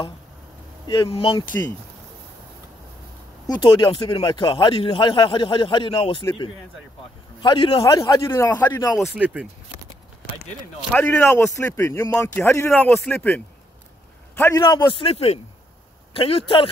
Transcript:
You monkey. Who told you I'm sleeping in my car? How do you know I was sleeping? Keep your hands out of your pocket for me. How do you know I was sleeping? I didn't know. How do you know I was sleeping? You monkey. How do you know I was sleeping? How do you know I was sleeping? Can you tell?